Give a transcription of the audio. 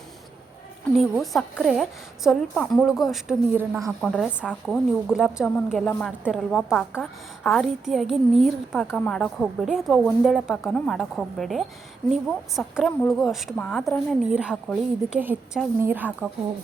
ನೀವು ಸಕ್ಕರೆ ಸ್ವಲ್ಪ ಮುಳುಗೋ ಅಷ್ಟು ನೀರನ್ನು ಹಾಕ್ಕೊಂಡ್ರೆ ಸಾಕು. ನೀವು ಗುಲಾಬ್ ಜಾಮೂನ್ಗೆಲ್ಲ ಮಾಡ್ತೀರಲ್ವ ಪಾಕ, ಆ ರೀತಿಯಾಗಿ ನೀರು ಪಾಕ ಮಾಡೋಕ್ಕೆ ಹೋಗಬೇಡಿ ಅಥವಾ ಒಂದೆಳೆ ಪಾಕನೂ ಮಾಡೋಕ್ಕೆ ಹೋಗಬೇಡಿ. ನೀವು ಸಕ್ಕರೆ ಮುಳುಗೋ ಅಷ್ಟು ಮಾತ್ರನೇ ನೀರು ಹಾಕ್ಕೊಳ್ಳಿ. ಇದಕ್ಕೆ ಹೆಚ್ಚಾಗಿ ನೀರು ಹಾಕೋಕ್ಕೆ.